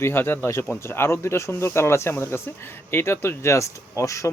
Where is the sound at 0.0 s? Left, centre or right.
Left.